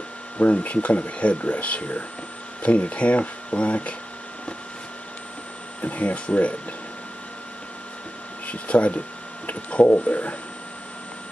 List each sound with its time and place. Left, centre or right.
0.4 s speech: left
5.8 s speech: left
8.5 s speech: left